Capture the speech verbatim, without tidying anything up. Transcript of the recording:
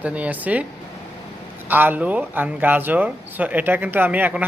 নিয়েছি আলু অ্যান্ড গাজর। সো এটা কিন্তু আমি এখন।